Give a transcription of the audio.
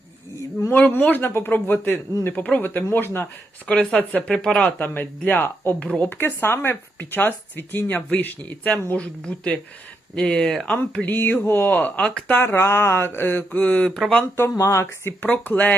Можна попробувати, ну, не попробувати, можна скористатися препаратами для обробки саме під час цвітіння вишні. І це можуть бути Ампліго, Актара, Прованто Максі, Проклей.